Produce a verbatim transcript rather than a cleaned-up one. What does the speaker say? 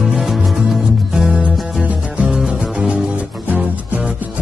(no speech)